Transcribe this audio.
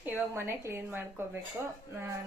ಇವಾಗ ಮನೆ ಕ್ಲೀನ್ ಮಾಡ್ಕೋಬೇಕು.